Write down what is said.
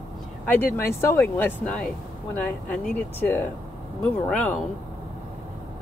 I did my sewing last night when I needed to move around.